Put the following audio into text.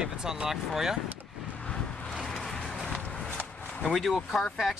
If it's unlocked for you. And we do a Carfax.